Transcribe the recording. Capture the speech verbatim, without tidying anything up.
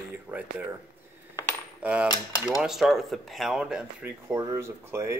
Right there. Um, you want to start with a pound and three quarters of clay.